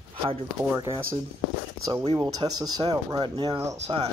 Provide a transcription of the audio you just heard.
Hydrochloric acid. So we will test this out right now outside.